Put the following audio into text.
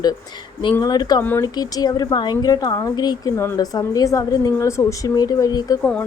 നിങ്ങളൊരു കമ്മ്യൂണിക്കേറ്റ് ചെയ്യാൻ അവർ ഭയങ്കരമായിട്ട് ആഗ്രഹിക്കുന്നുണ്ട്. സം ഡേയ്സ് അവർ നിങ്ങൾ സോഷ്യൽ മീഡിയ വഴിയൊക്കെ.